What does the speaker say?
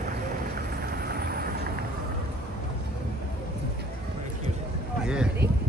Yeah.